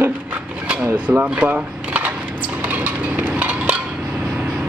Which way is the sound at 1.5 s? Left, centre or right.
Centre.